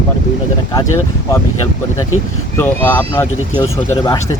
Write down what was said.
বিভিন্ন ধরনের কাজের আমি হেল্প করে থাকি। তো আপনারা যদি কেউ সৌদি আরবে আসতে